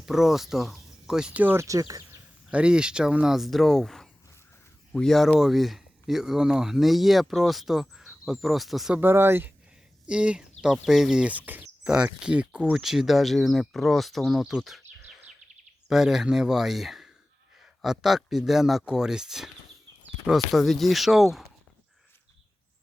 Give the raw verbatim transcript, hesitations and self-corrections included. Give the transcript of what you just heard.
Просто костерчик, ріща у нас дров у ярові, і воно гниє просто. От просто собирай і топи віск. Такі кучі, навіть не просто воно тут перегниває. А так піде на користь. Просто відійшов.